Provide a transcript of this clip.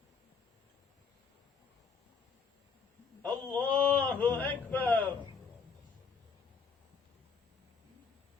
Allahu Ekber.